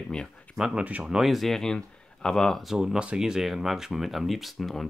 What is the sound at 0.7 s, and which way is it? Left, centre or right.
Speech, right.